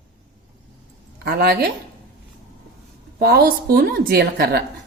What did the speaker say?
అలాగే పావు స్పూను జీలకర్ర.